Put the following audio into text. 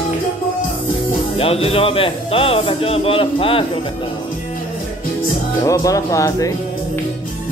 Leãozinho de Robertão, Robertão, uma bola fácil, Robertão. Errou a bola fácil, hein?